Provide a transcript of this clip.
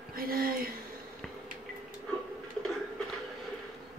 I know.